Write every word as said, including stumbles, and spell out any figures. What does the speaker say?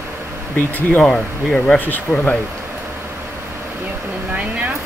B T R. We are Rushes for life. You opening mine now?